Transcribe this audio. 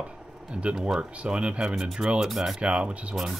And didn't work. So I ended up having to drill it back out, which is what I'm